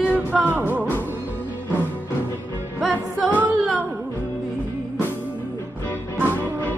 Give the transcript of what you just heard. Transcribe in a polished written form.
Live on, but so lonely.